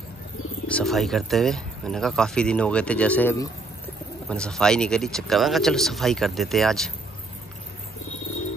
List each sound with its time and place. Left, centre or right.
0.7 s speech: centre